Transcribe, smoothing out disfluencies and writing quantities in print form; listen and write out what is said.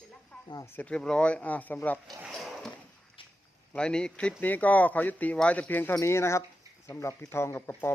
เสร็จเรียบร้อยสำหรับ ไลฟ์นี้คลิปนี้ก็ขอยุติไว้แต่เพียงเท่านี้นะครับสำหรับพี่ทองกับกระปอม